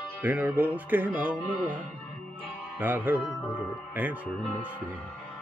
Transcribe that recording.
Then her voice came on the line, not her, but her answering machine.